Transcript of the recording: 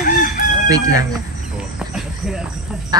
Wait lang.